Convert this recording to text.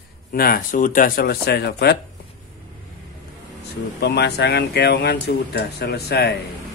Nah, sudah selesai sobat. Pemasangan keongan sudah selesai.